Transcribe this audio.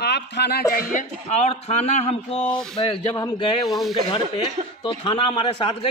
आप थाना जाइए। और थाना हमको, जब हम गए वहाँ उनके घर पे, तो थाना हमारे साथ गई।